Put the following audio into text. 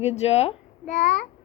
জ। দ।